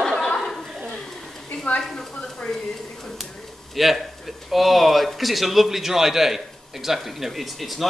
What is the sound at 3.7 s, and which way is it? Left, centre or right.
Speech, centre.